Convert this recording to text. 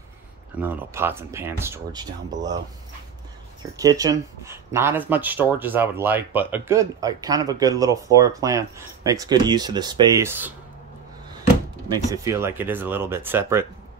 And the little pots and pans storage down below. Your kitchen, not as much storage as I would like, but a good, kind of a good little floor plan. Makes good use of the space. Makes it feel like it is a little bit separate.